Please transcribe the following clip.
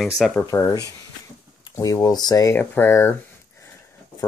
Supper prayers. We will say a prayer for